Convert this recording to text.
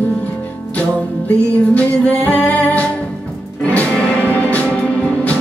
Don't leave me there.